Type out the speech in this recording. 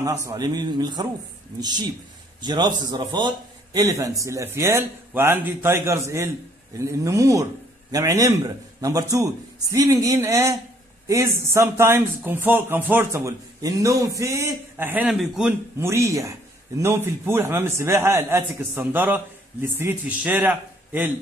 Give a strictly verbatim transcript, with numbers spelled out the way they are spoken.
هحصل عليه من من الخروف، من ال sheep. Giraffes الزرافات، elephants الافيال، وعندي tigers النمور، جمع نمر. Number two، sleeping in a is sometimes comfort- comfortable. النوم فيه أحيانا بيكون مريح. النوم في ال pool حمام السباحة، ال attic الصندره، ال street في الشارع.